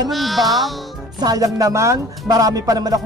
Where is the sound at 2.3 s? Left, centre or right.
Right.